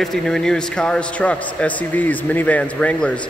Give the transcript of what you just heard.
New and used cars, trucks, SUVs, minivans, Wranglers,